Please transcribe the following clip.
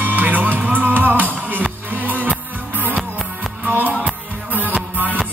ไม่โดนเขาหลอกอีกแล้ว น้องแก้วไม่